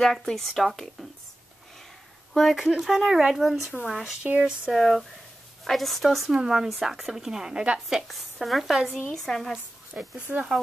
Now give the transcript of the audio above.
Exactly stockings. Well, I couldn't find our red ones from last year, so I just stole some of Mommy's socks that we can hang. I got 6. Some are fuzzy, some has, like, this is a